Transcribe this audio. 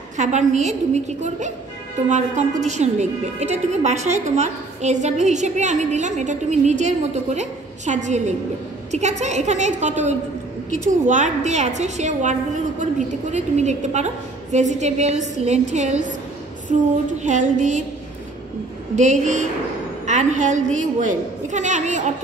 খাবার নিয়ে তুমি কি করবে? তোমার কম্পোজিশন লিখবে। এটা তুমি বাসায় তোমার এসডব্লিউ হিসেবে আমি দিলাম, এটা তুমি নিজের মতো করে সাজিয়ে লিখবে, ঠিক আছে? এখানে কত কিছু ওয়ার্ড দেওয়া আছে, সে ওয়ার্ডগুলোর উপর ভিত্তি করে তুমি লিখতে পারো। Vegetables, lentils, fruit, healthy, dairy, unhealthy, well. এখানে আমি অর্থ।